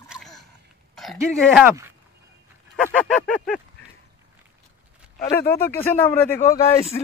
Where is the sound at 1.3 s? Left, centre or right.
Centre.